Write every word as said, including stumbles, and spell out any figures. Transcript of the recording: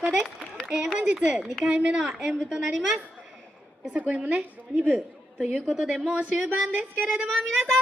です。えー、本日にかいめの演舞となります。よさこいもね、に部ということで、もう終盤ですけれども、皆さん。